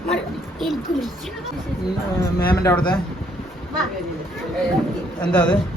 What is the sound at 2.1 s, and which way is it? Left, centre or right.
Speech, centre.